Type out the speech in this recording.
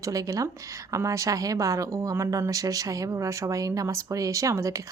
চলে গেলাম। আমার সাহেব আর ও আমার ননসের সাহেব, ওরা সবাই নামাজ পড়ে এসে আমাদেরকে।